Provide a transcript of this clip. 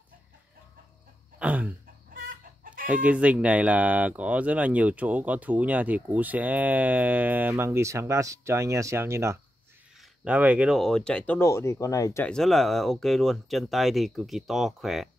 Cái rình này là có rất là nhiều chỗ có thú nha, thì Cú sẽ mang đi sang bác cho anh em xem như nào. Đó, về cái độ chạy tốc độ thì con này chạy rất là ok luôn, chân tay thì cực kỳ to khỏe.